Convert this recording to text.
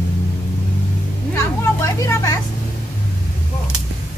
Kamu lomboke pira, Mas?